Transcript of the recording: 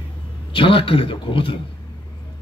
Çanakkale'de komutanım.